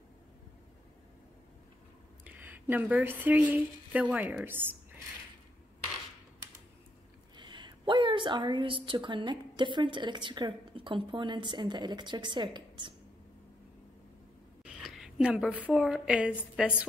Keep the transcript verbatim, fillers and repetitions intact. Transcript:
Number three, the wires. Wires are used to connect different electrical components in the electric circuit. Number four is the switch.